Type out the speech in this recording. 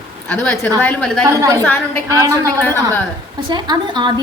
അത് ചെറുതായാലും വലുതായാലും നമുക്കൊരു സാധനം ഉണ്ടെങ്കിൽ ആവശ്യമുണ്ടെങ്കിലാണ് നമ്മളത്. പക്ഷെ അത് ആദ്യം.